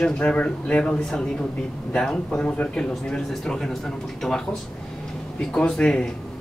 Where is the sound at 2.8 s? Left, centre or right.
Centre.